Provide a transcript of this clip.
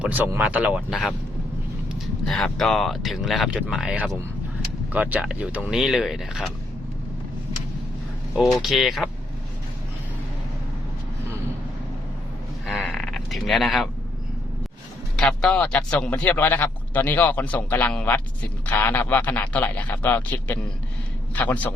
ขนส่งมาตลอดนะครับ ก็ถึงแล้วครับจุดหมายครับผม ก็จะอยู่ตรงนี้เลยนะครับ โอเคครับ ถึงแล้วนะครับ ครับก็จัดส่งเป็นที่เรียบร้อยนะครับ ตอนนี้ก็ขนส่งกำลังวัดสินค้านะครับ ว่าขนาดเท่าไหร่นะครับ ก็คิดเป็น ค่าขนส่ง